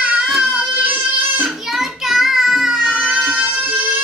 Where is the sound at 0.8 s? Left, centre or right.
Right.